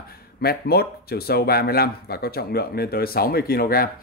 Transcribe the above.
1m1, chiều sâu 35 và có trọng lượng lên tới 60 kg.